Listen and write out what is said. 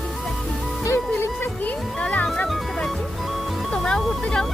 এই ফিলিংসটা কি তাহলে আমরা বুঝতে পারছি। তোমরাও ঘুরতে যাও।